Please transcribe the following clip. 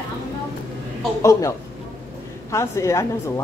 Oat milk. How's it? I know it's a